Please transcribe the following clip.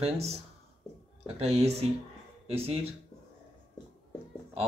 Friends, একটা এসির।